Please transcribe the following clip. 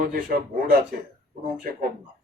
যেসব বোর্ড আছে কোনো অংশে কম না।